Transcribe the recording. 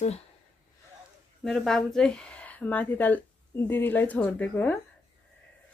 मेरो बाबु चाहिँ माथि त दिदीलाई छोडिदिएको हो।